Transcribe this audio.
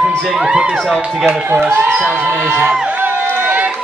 Zing to put this album together for us. It sounds amazing.